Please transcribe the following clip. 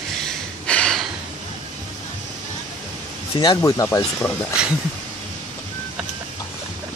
Синяк будет на пальце, правда.